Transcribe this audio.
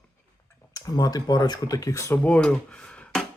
Мати парочку таких з собою.